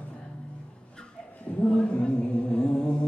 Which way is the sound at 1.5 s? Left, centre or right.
Left.